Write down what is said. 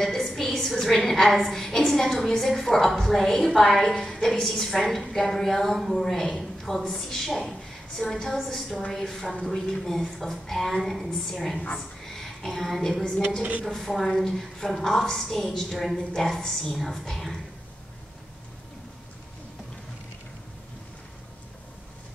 This piece was written as incidental music for a play by Debussy's friend Gabriel Mouret called Psyché. So it tells the story from Greek myth of Pan and Syrinx. And it was meant to be performed from offstage during the death scene of Pan.